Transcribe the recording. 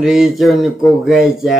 Reason ko, guys.